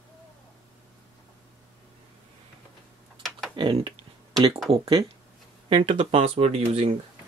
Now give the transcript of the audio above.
And click OK. Enter the password using